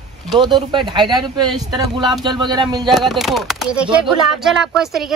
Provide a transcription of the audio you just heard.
2-2 रुपए, 2.5-2.5 रुपए इस तरह गुलाब जल वगैरह मिल जाएगा। देखो ये देखिए गुलाब जल आपको इस तरीके।